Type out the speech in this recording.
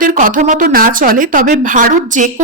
কথা মতো না চলে, তবে ভারত যে